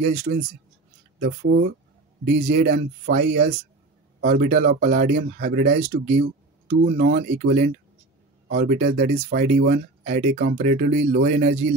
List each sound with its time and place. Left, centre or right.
0.0 s speech: right
2.2 s speech: right
6.7 s speech: right